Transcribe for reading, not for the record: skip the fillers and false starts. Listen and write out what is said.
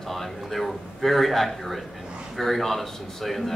Time, and they were very accurate and very honest in saying that.